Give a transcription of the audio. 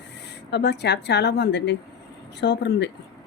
అబ్బా, చేప చాలా బాగుందండి, సూపర్ ఉంది.